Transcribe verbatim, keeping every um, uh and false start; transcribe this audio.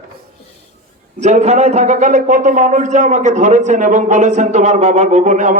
জেলখানায় থাকাকালে কত মানুষ যে আমাকে ধরেছেন এবং বলেছেন তোমার বাবা গোপনে আমার।